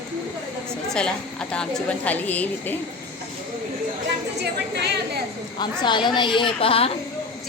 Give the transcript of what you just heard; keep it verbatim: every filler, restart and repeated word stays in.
So चला, आता आमची पण थाली येईल इथे. जेवण नाही आलं. आमचं आलं नाही आहे पहा.